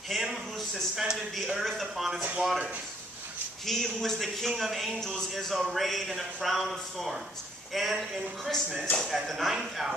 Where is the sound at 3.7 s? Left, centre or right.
Centre.